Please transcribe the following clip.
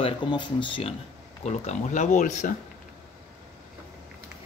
Ver cómo funciona. Colocamos la bolsa.